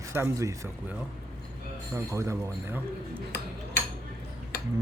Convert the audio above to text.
쌈도 있었고요. 쌈 거의 다 먹었네요.